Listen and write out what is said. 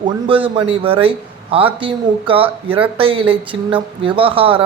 9 மணி வரை அதிமுக இரட்டை இலை சின்னம் விவகாரம்.